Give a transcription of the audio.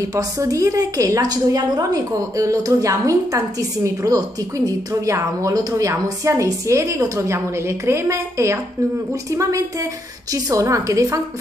Vi posso dire che l'acido ialuronico lo troviamo in tantissimi prodotti, quindi lo troviamo sia nei sieri, lo troviamo nelle creme e ultimamente ci sono anche dei